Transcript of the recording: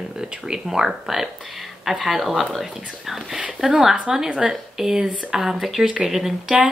In the mood to read more, but I've had a lot of other things going on. Then the last one is Victory is Greater Than Death.